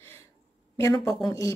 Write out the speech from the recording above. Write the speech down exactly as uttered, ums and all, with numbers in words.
Meron po akong